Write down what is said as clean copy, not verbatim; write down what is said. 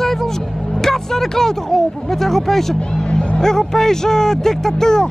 Heeft ons kats naar de kloten geholpen met de Europese dictatuur.